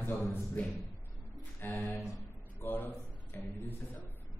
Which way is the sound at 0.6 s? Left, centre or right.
Left.